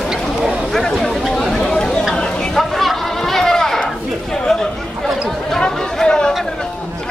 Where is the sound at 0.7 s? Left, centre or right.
Centre.